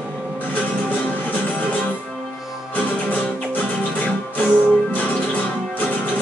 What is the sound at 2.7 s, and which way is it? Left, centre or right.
Music, left.